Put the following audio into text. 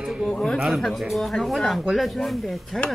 주고 먹을 거 사주고 하니까. 오늘 안 골라주는데 자기가.